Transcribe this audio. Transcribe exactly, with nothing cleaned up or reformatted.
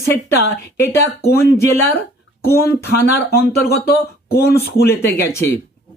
সেটটা এটা কোন জেলার, কোন থানার অন্তর্গত, কোন স্কুলেতে গেছে।